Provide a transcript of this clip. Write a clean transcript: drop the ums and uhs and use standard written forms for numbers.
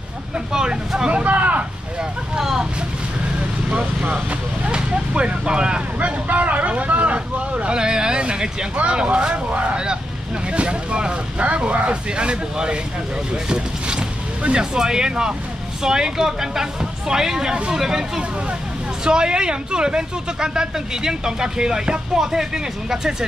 两包咧，两包。两包。哎呀。哦。买两包啦。买一包啦，买一包啦。好来来，两个一人一包啦。来啦，两个一人一包啦。来无啊？这是按呢无啊咧。阮食沙盐吼，沙盐阁简单，沙盐盐煮就免煮，沙盐盐煮就免煮，足简单，长期冷冻共起来，抑半退冰的时阵，共切切。